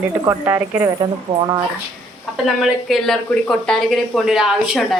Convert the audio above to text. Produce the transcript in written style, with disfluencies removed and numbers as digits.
വേണ്ടിയിട്ട് കൊട്ടാരക്കര വരെ ഒന്ന് പോകണമായിരുന്നു. അപ്പം നമ്മളൊക്കെ എല്ലാവർക്കും കൂടി കൊട്ടാരക്കരയിൽ പോകേണ്ട ഒരു ആവശ്യം ഉണ്ടായിരുന്നു.